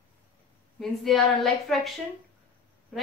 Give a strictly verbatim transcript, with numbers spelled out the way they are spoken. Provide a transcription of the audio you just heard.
Means they are unlike fraction.